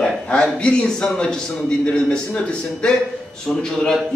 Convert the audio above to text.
Her bir insanın acısının dindirilmesinin ötesinde sonuç olarak.